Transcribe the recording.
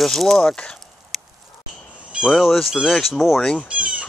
Just luck. Well, it's the next morning.